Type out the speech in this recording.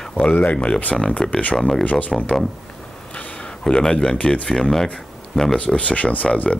A legnagyobb szemenköpés annak, és azt mondtam, hogy a 42 filmnek nem lesz összesen 100 000.